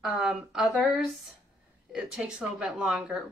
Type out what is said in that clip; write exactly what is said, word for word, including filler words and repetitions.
Um, others, it takes a little bit longer.